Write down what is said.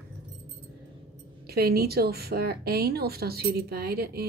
Ik weet niet of er één of dat jullie beiden.